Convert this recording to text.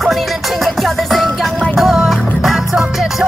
코리는 챙겨 껴들 생각 말고.